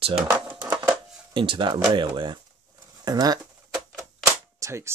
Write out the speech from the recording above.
into that rail there, and that takes